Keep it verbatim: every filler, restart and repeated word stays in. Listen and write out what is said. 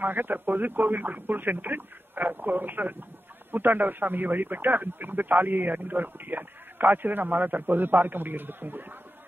தற்போது கோவில்களுக்குள் சென்று கூத்தாண்டவர் சாமியை வழிபட்டு அதன் பின்பு தாலியை அணிந்து வரக்கூடிய காட்சிகளை நம்மால தற்போது பார்க்க முடிகிறது. பூங்குழலி.